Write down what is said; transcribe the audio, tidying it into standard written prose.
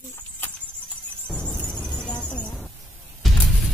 Apa ya?